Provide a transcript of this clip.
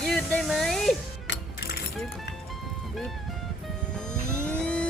ยืดได้ไหม ยืด ยืด